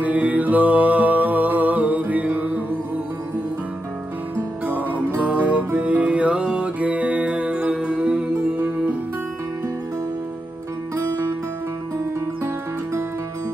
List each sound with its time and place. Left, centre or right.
0.0 s music: right
4.6 s music: right